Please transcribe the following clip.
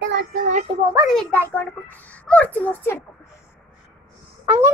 നട്ട് നട്ട് പോകുമ്പോൾ അത് വലുതായിക്കൊണ്ടിരിക്കും, മുറിച്ച് മുറിച്ചെടുക്കും. അങ്ങനെ.